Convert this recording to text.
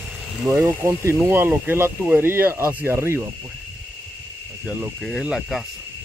Luego continúa lo que es la tubería hacia arriba, pues, hacia lo que es la casa.